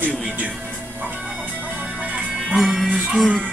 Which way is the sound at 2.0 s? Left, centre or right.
Right.